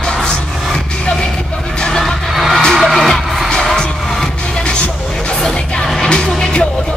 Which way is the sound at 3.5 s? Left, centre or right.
Centre.